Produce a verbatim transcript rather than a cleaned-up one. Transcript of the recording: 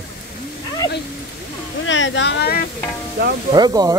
Her go.